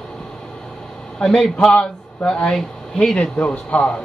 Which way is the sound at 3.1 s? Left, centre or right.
Left.